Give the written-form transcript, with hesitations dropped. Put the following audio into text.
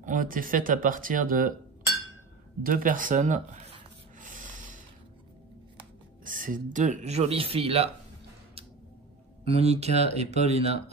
Ont été faites à partir de deux personnes. Ces deux jolies filles-là, Monica et Paulina.